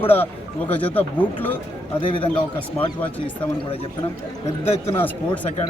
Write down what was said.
కూడా ఒక జత బూట్లు, అదేవిధంగా ఒక స్మార్ట్ వాచ్ ఇస్తామని కూడా చెప్పినాం. పెద్ద ఎత్తున స్పోర్ట్స్ అకాడమీ.